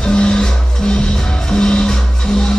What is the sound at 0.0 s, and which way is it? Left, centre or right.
Music, left.